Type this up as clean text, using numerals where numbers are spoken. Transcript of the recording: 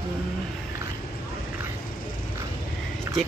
Chiếc.